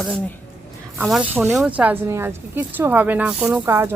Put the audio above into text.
আমার ফোনেও চার্জ নেই আজকে, কিচ্ছু হবে না, কোনো কাজ।